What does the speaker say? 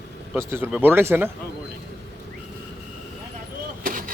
35 रुपये. बोर्डेक्स आहे ना? हो.